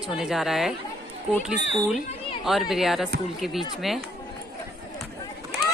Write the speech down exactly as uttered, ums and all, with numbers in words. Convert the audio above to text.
होने जा रहा है कोटली स्कूल और बिरियारा स्कूल के बीच में।